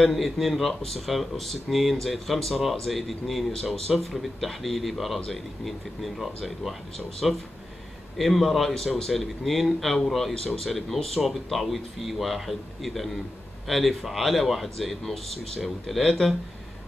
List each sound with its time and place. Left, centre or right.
0.0 s speech: centre